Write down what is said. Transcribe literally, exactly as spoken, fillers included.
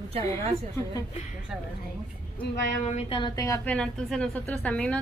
Muchas gracias, eh. Yo les agradezco mucho. Vaya, mamita, no tenga pena. Entonces nosotros también nos